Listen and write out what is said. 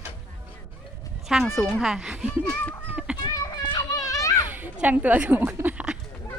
ช่างสูงค่ะ ช่างตัวสูง